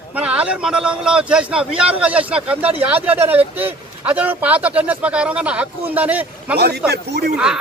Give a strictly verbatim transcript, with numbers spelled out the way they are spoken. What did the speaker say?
మన ఆలేరు మండలంలో చేసిన వీఆర్గా చేసిన కందాడి యాదిరెడ్డి అనే వ్యక్తి అతను పాత టెన్నిస్ ప్రకారంగా నా హక్కు ఉందని మమ్మల్ని.